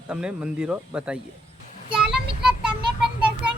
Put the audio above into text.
તમને મંદિરો બતાવીએ. ચાલો મિત્રો, તમને પણ દર્શન.